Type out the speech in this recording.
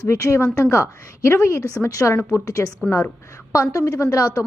విజయవంతంగా 25 సంవత్సరాలను పూర్తి చేసుకున్నారు. 1990.